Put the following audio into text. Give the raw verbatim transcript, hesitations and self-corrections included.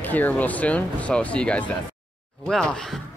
Here real soon, so I'll see you guys then. Well,